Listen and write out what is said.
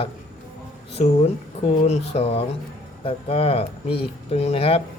0คูณ2แล้วก็มีอีกตัวนึงนะครับ